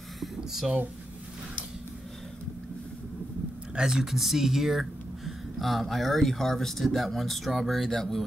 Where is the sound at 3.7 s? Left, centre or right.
Centre.